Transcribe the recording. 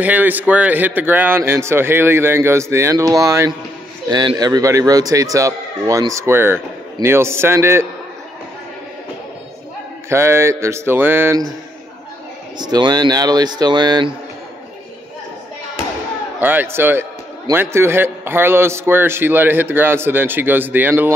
Haley's square, it hit the ground, and so Haley then goes to the end of the line, and everybody rotates up one square. Neil, send it. Okay, they're still in. Still in, Natalie's still in. All right, so it went through Harlow's square, she let it hit the ground, so then she goes to the end of the